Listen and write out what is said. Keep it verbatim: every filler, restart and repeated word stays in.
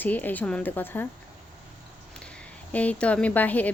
এই সম্বন্ধে কথা। এই তো আমি বাহিরে।